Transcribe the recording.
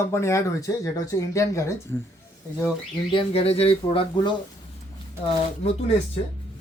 Company add হয়েছে, যেটা হচ্ছে ইন্ডিয়ান গ্যারেজ। এই যে ইন্ডিয়ান গ্যারেজের এই প্রোডাক্টগুলো নতুন এসছে।